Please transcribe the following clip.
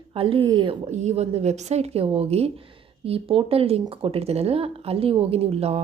ಅಲ್ಲಿ ಈ ಒಂದು ವೆಬ್ಸೈಟ್ಗೆ ಹೋಗಿ, ಈ ಪೋರ್ಟಲ್ ಲಿಂಕ್ ಕೊಟ್ಟಿರ್ತೀನಲ್ಲ, ಅಲ್ಲಿ ಹೋಗಿ ನೀವು.